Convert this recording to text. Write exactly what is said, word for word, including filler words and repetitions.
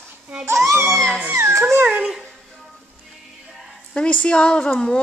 And I bet Come here, honey. Let me see all of them.